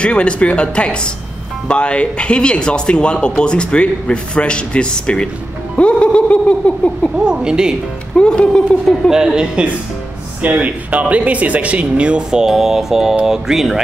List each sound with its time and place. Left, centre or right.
0.0 s speech: left
7.2 s speech: centre
8.2 s speech: centre
9.1 s speech: centre
10.4 s speech: right; by 13.7 s centre